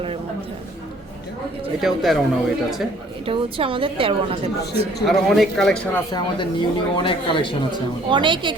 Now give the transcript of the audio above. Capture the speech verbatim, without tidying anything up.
কালারের মধ্যে। এটাও তেরো আনা ওয়েট আছে। এটা হচ্ছে আমাদের তেরো আনাতে পাচ্ছে। আর অনেক কালেকশন আছে আমাদের, নিউ নিউ অনেক কালেকশন আছে আমাদের। অনেক।